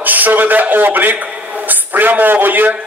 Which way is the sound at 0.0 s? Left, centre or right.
Right.